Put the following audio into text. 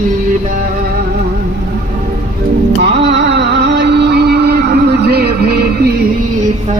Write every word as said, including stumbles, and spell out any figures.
आई तुझे भेटी.